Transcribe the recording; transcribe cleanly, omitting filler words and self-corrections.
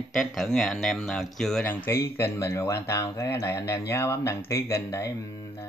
Test thử nha, anh em nào chưa đăng ký kênh mình mà quan tâm cái này anh em nhớ bấm đăng ký kênh để.